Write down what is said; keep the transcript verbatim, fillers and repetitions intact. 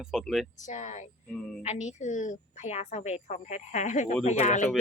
สดเลย ใช่ อืม อันนี้คือพญาเสวตของแท้ๆเลย โอ้ดู กับพญา พญาเสว